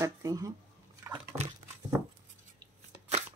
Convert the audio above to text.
करते हैं।